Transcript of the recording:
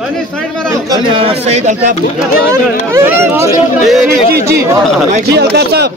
बिल्कुल सईद अल्ताफ जी जी जी अल्ताफ साहब।